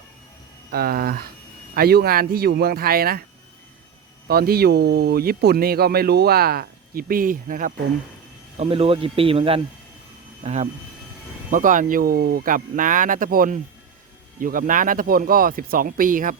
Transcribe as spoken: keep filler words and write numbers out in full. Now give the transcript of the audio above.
อาอายุงานที่อยู่เมืองไทยนะ ตอนที่อยู่ญี่ปุ่นนี่ก็ไม่รู้ว่ากี่ปีนะครับ ผม ก็ไม่รู้ว่ากี่ปีเหมือนกัน นะครับ เมื่อก่อนอยู่กับน้าณัฐพล อยู่กับน้าณัฐพลก็ สิบสอง ปีครับ